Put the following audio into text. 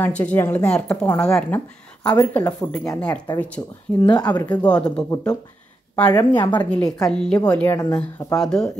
കാണിച്ചു വെച്ച് ഞങ്ങൾ നേരത്തെ പോണ കാരണം അവർക്കുള്ള ഫുഡ് ഞാൻ നേരത്തെ വെച്ചു. ഇന്ന് അവർക്ക് ഗോതമ്പ് പുട്ടും പഴം, ഞാൻ പറഞ്ഞില്ലേ കല്ല് പോലെയാണെന്ന്, അപ്പോൾ അത്.